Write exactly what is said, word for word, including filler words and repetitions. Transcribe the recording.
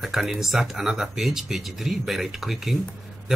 I can insert another page, page three, by right clicking.